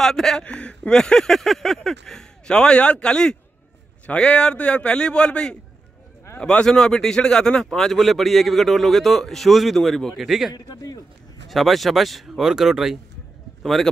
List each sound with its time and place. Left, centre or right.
0.0 s speech: centre
0.5 s a sound: centre
6.6 s speech: centre
10.5 s speech: left
11.4 s speech: centre